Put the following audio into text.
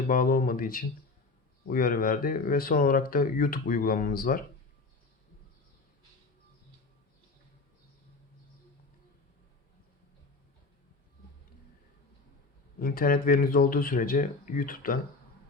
Bağlı olmadığı için uyarı verdi ve son olarak da YouTube uygulamamız var. İnternet veriniz olduğu sürece YouTube'dan.